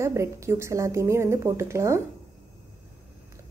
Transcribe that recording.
Bread cubes எல்லாத்தையுமே வந்து போட்டுக்கலாம்.